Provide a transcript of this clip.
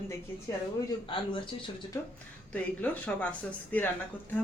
দেখিয়েছি। আর ওই যে আলু আছে ছোটো ছোটো, তো এইগুলো সব আস্তে আস্তে দিয়ে রান্না করতে হবে।